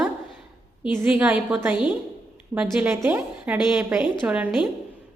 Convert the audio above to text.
ఈజీగా అయిపోతాయి. బజ్జీలు అయితే రెడీ అయిపోయాయి చూడండి.